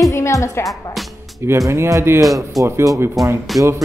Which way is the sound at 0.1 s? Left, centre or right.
Left.